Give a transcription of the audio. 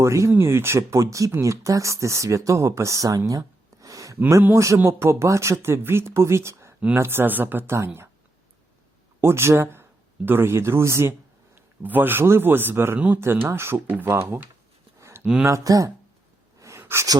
Порівнюючи подібні тексти Святого Писання, ми можемо побачити відповідь на це запитання. Отже, дорогі друзі, важливо звернути нашу увагу на те, що